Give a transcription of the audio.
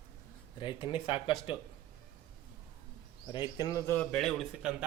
ರೈತನಿಗೆ ಸಾಕಷ್ಟು ರೈತನದು ಬೆಳೆ ಉಳಿಸಕ್ಕಂತ.